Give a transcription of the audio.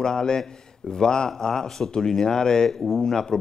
Murale va a sottolineare una